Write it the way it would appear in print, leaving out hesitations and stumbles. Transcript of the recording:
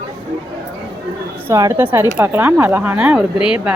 So அடுத்த சாரீ பார்க்கலாம். அழகான ஒரு கிரே.